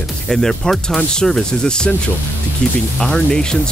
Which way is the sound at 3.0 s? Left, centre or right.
Centre.